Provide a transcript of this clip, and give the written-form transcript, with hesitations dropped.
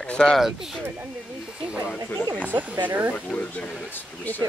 Sides. You could do it underneath. I think it would look better Wood there that's if it